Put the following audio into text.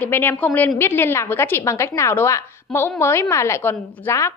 Thì bên em không biết liên lạc với các chị bằng cách nào đâu ạ. Mẫu mới mà lại còn giá.